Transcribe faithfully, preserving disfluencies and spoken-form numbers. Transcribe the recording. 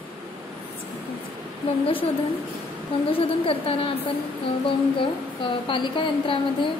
वंगशोधन वंगशोधन करताना आपण वंग पालिका यंत्रामध्ये.